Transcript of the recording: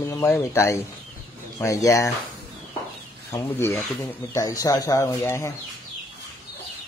Nó mới bị trầy ngoài da, không có gì, bị trầy sơ sơ ngoài da ha.